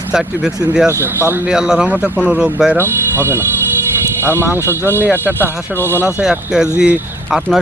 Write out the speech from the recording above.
4টি ভ্যাকসিন দেওয়া আছে, পারলে আল্লাহর রহমতে কোনো রোগ ব্যারাম হবে না। আর মাংসের জন্য একটা একটা হাঁসের ওজন আছে 1 কেজি 800-900।